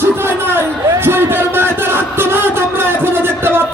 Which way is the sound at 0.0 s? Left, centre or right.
Right.